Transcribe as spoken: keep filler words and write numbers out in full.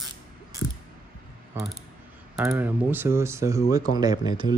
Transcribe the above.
Rồi, ai mà muốn sở, sở hữu cái con đẹp này thì.